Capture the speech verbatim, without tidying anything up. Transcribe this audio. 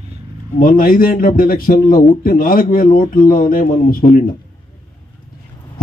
మొన్న ఐదేండ్లప్పుడు ఎలక్షన్లో ఉట్టి నాలుగు వేల ఓట్లలోనే మనం సోలినాం.